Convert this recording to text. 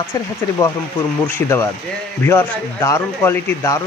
মাছের hatchery, Baharampur, Murshidabad. Viewers, দারুণ quality, দারুণ।